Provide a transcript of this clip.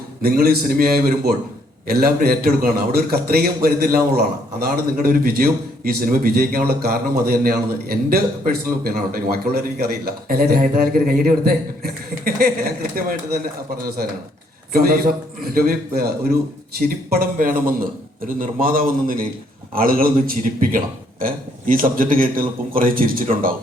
നിങ്ങൾ ഈ സിനിമയായി വരുമ്പോൾ എല്ലാവരും ഏറ്റെടുക്കുകയാണ്. അവിടെ ഒരു കത്രയും വരുന്നില്ല എന്നുള്ളതാണ്. അതാണ് നിങ്ങളുടെ ഒരു വിജയവും ഈ സിനിമ വിജയിക്കാനുള്ള കാരണം അത് തന്നെയാണെന്ന് എന്റെ പേഴ്സണൽ ഒപ്പീനിയൻ ആണ് കേട്ടോ. ഇനി ബാക്കിയുള്ളവരെ എനിക്കറിയില്ല. എല്ലാവരും ഹൈദരാലിക്ക് ഒരു കയ്യടി കൊടുത്തേ. ഞാൻ കൃത്യമായിട്ട് തന്നെ പറഞ്ഞ സാറാണ്. ടോബി, ഒരു ചിരിപ്പടം വേണമെന്ന് ഒരു നിർമ്മാതാവ് എന്ന നിലയിൽ ആളുകളൊന്ന് ചിരിപ്പിക്കണം. ഈ സബ്ജക്റ്റ് കേട്ടപ്പം കുറേ ചിരിച്ചിട്ടുണ്ടാവും.